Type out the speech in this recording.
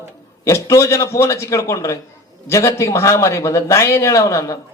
ಎಷ್ಟೋ ಜನ ಫೋನ್ ಹಚ್ಚಿ ಕೇಳ್ಕೊಂಡ್ರೆ ಜಗತ್ತಿಗೆ ಮಹಾಮಾರಿ ಬಂದದ್, ನಾ ಏನ್ ಹೇಳವ್ ನಾನು?